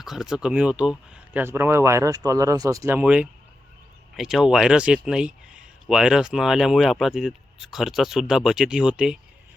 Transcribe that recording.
खर्च कमी होतो. त्याचप्रमाणे व्हायरस टॉलरन्स असल्यामुळे याच्यावर व्हायरस येत नाही. व्हायरस न आल्यामुळे आपला तिथे खर्चातसुद्धा बचतही होते.